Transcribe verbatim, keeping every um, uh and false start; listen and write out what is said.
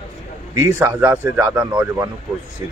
बीस हज़ार से ज़्यादा नौजवानों को सीधा।